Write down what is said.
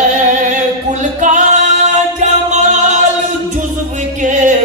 कुल का जमाल जुज़्व के।